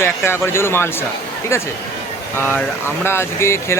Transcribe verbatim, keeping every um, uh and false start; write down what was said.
এক টাকা করে যেগুলো মালসা, ঠিক আছে। আর আমরা আজকে খেলাম।